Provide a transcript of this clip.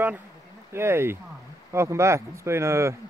Yay! Welcome back. It's been a